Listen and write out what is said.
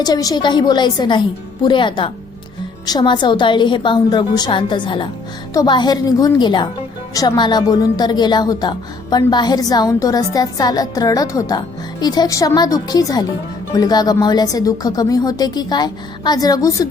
त्याच्याविषयी काही बोलायचं नाही, पुरे आता. क्षमा चवताळली हे पाहून रघु शांत झाला. तो बाहेर निघून गेला. क्षमाला बोलून तर गेला होता, पण बाहेर जाऊन तो रस्त्यात चालत रडत होता. इथे क्षमा दुःखी झाली. मुलगा गमावल्याचे दुःख कमी होते की काय? आज रघु.